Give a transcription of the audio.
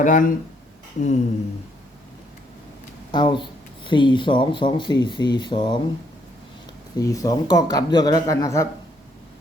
นั้น เอา42 24 42 42ก็กลับด้วยกันแล้วกันนะครับ